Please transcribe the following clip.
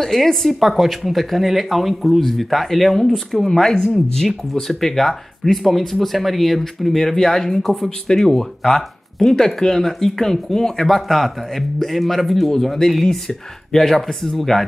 Esse pacote Punta Cana, ele é all inclusive, tá? Ele é um dos que eu mais indico você pegar, principalmente se você é marinheiro de primeira viagem e nunca foi pro exterior, tá? Punta Cana e Cancún é batata, é maravilhoso, é uma delícia viajar para esses lugares.